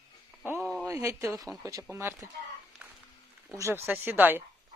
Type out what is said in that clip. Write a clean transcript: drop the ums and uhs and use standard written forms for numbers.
Ой, геть телефон хоче померти. Уже все сідає.